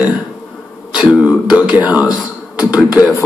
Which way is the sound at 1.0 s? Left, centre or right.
Centre.